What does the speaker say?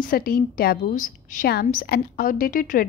Certain taboos, shams, and outdated traditions.